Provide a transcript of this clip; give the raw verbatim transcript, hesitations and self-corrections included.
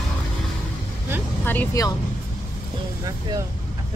Hmm? How do you feel? Mm, I feel. I feel.